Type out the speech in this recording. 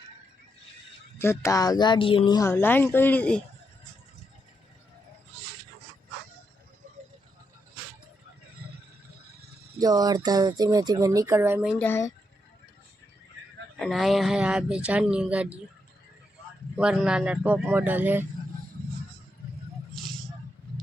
જતા ગાડીઓની હાવ લાઈન પડી હતી. જો અડધા ધીમે ધીમે નીકળવા માંડ્યા હે. અને અહીંયા હે આ બે જાનની ગાડીઓ, વરનાના ટોપ મોડલ હે.